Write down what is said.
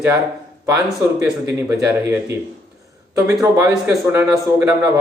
500 રૂપિયા સુધીની બજાર રહી હતી. તો મિત્રો, 22 કે સોનાના 100 ગ્રામના ભાવ.